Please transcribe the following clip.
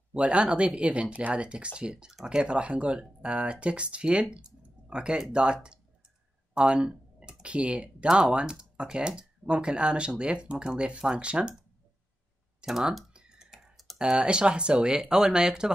والآن أضيف event لهذا ال text field، okay. فراح نقول text field، okay، dot on key down، okay. ممكن الآن إيش نضيف؟ ممكن نضيف function، تمام. إيش راح أسوي؟ أول ما يكتب.